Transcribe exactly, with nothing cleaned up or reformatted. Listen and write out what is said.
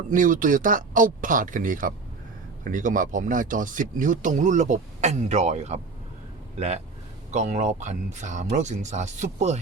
New Toyota Alphard คันนี้ครับ คันนี้ก็มาพร้อมหน้าจอ สิบ นิ้วตรงรุ่นระบบ Android ครับ และกล้องรอบคัน สามร้อยองศา Super.